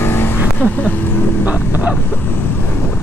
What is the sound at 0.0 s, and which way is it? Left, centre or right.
Vehicle, left.